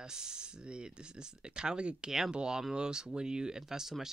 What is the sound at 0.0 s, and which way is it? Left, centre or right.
Speech, centre.